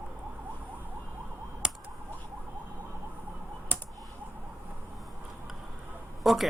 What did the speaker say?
ওকে।